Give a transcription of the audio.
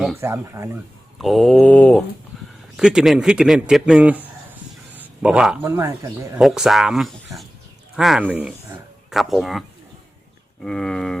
6351 โอ้ คือจะเน้น71บอกว่า มันมากันเยอะ 63 51ครับผม